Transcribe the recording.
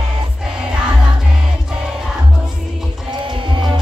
Desesperadamente era posible.